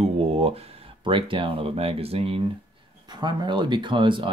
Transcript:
Or breakdown of a magazine, primarily because